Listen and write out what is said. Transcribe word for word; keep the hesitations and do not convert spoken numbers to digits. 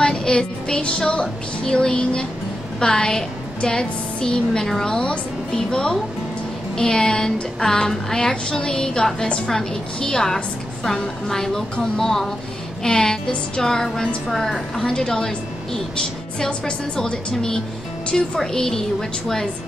One is Facial Peeling by Dead Sea Minerals Vivo, and um, I actually got this from a kiosk from my local mall, and this jar runs for a hundred dollars each. The salesperson sold it to me two for eighty, which was